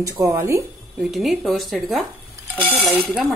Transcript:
ఉంచుకోవాలి. వీటిని రోస్టెడ్గా కొంచెం లైట్గా.